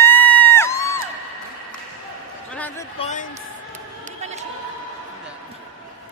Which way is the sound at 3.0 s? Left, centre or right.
Left.